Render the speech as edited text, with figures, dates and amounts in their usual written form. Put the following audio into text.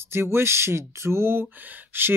The way she do, she.